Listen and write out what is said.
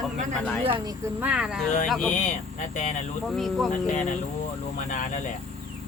คอมเมนต์มาหลาย เรื่องนี้ขึ้นมาแล้ว คืออย่างนี้น้าแตน่ะรู้ บ่มีความ น้าแตน่ะรู้มานานแล้วแหละ